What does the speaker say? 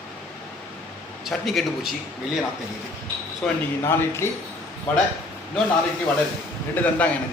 சட்னி கெட்டு போச்சு, வெளியே நாத்தம் அடிக்குது. ஸோ இன்றைக்கி 4 இட்லி வடை, இன்னும் 4 இட்லி வடை இருக்குது. 2 தந்தாங்க எனக்கு.